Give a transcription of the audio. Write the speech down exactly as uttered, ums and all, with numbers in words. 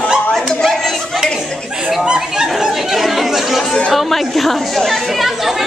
Oh my gosh.